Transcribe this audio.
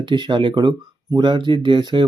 ಶಾಲೆಗಳು, ಮೊರಾರ್ಜಿ ದೇಸಾಯಿ.